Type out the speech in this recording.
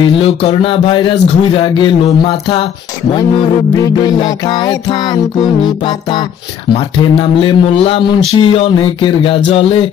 এলো corona virus ঘুইরা গেল মাথা, মুরব্বি ডইলা খায় থান কুনি পাতা। মাঠে নামলে মোল্লা মুন্সি অনেকের গা জলে।